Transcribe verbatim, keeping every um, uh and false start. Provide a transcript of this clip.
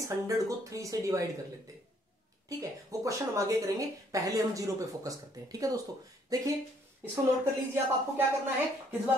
Hundred को three से divide कर लेते हैं, ठीक है। वो क्वेश्चन हम आगे करेंगे, पहले हम जीरो पे फोकस करते हैं, ठीक है दोस्तों। देखिए इसको नोट कर लीजिए आप, आपको क्या करना है कि जब